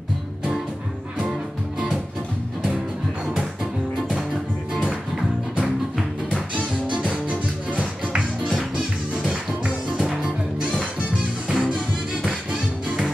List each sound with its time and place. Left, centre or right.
7.2 s music: right; by 11.8 s centre